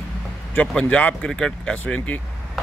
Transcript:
जो Punjab cricket association की।